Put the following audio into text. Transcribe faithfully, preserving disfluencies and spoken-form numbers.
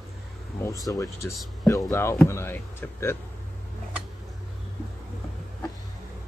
Most of which just spilled out when I tipped it.